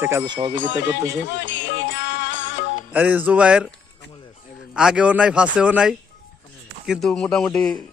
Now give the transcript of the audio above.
কাজে সহযোগিতা করতেছে। আরে জুবায়ের আগেও নাই ফাঁসেও নাই, কিন্তু মোটামুটি।